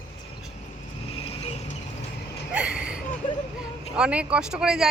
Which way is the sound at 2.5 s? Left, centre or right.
Centre.